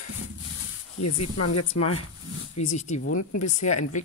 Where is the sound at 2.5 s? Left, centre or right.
Left.